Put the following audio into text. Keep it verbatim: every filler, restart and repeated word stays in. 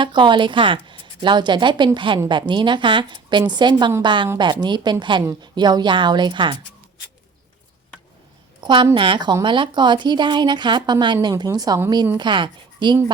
ละกอเลยค่ะ เราจะได้เป็นแผ่นแบบนี้นะคะ เป็นเส้นบางๆแบบนี้เป็นแผ่นยาวๆเลยค่ะ ความหนาของมะละกอที่ได้นะคะ ประมาณ หนึ่งถึงสอง มิลค่ะ ยิ่ง